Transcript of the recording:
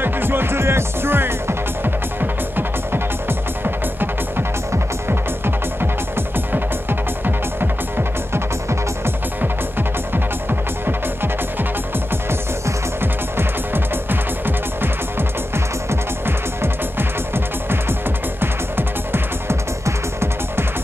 Take this one to the extreme.